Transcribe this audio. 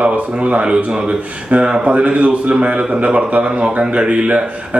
അവസരങ്ങൾ ആലോചിച്ച് നോക്ക്. 15 ദിവസത്തിന് മേലെ തന്റെ ഭർത്താവിനെ നോക്കാൻ കഴിയില്ല.